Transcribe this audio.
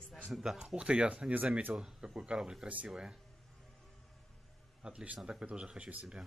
Да. Ух ты, я не заметил, какой корабль красивый. Отлично, такой тоже хочу себе.